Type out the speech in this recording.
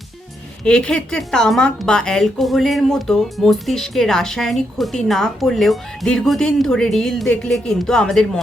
এক্ষেত্রে তামাক বা অ্যালকোহলের মতো মস্তিষ্কে রাসায়নিক ক্ষতি না করলেও দীর্ঘদিন ধরে রিল দেখলে কিন্তু আমাদের।